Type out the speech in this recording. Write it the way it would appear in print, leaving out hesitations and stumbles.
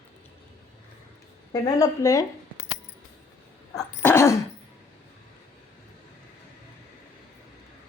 Penelope.